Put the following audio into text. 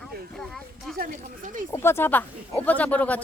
오빠 잡아. 오빠 잡으러 가자.